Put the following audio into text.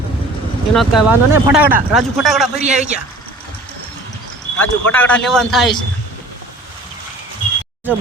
એનો કાંઈ વાંધો નહીં. ફટાકડા, રાજુ ફટાકડા ભરી આવી ગયા. રાજુ ફટાકડા લેવાના થાય છે.